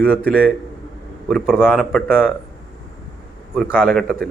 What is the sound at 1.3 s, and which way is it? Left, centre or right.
Speech, centre.